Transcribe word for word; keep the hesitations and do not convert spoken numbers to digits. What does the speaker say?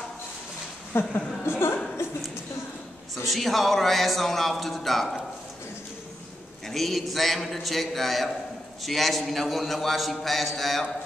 So she hauled her ass on off to the doctor, and he examined her, checked her out. She asked him, you know, want to know why she passed out.